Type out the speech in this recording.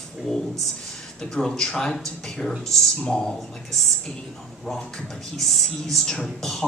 Folds. The girl tried to peer small like a stain on rock, but he seized her paw.